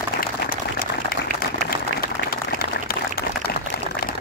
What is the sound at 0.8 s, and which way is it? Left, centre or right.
Applause, left.